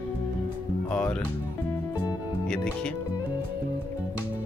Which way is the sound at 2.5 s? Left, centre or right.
Centre.